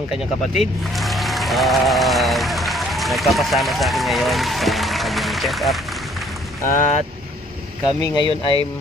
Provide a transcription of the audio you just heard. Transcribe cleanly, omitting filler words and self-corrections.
Kanyang kapatid. Nagpapasama sa akin ngayon sa kanyang check-up. At kami ngayon ay